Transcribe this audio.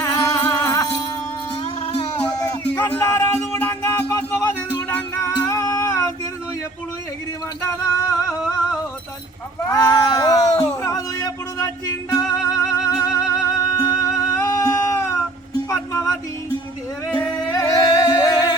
కన్నారా చూడంగా పద్మావతి చూడంగా తిరుగు ఎప్పుడు ఎగిరి పడ్డదో తల్లి. రాజు ఎప్పుడు చచ్చిండో పద్మావతి దేవే.